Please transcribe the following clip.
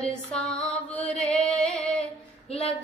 Sanwer.